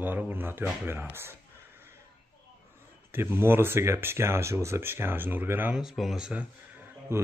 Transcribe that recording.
Borib o'rnatib yoqib beramiz. Tep mo'risiga pishgan g'ishti bo'lsa, pishgan g'ishtni urib beramiz, bo'lmasa.